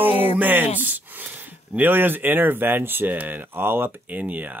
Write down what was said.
Moments. Nelia's Intervention, all up in ya.